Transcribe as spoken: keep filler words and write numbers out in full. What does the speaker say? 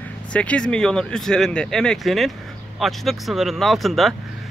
sekiz milyonun üzerinde emeklinin açlık sınırının altında.